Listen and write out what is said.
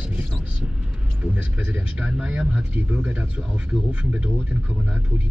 Nicht aus. Bundespräsident Steinmeier hat die Bürger dazu aufgerufen, bedrohten Kommunalpolitikern.